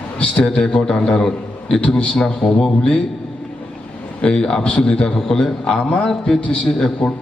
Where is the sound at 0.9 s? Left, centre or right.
Left.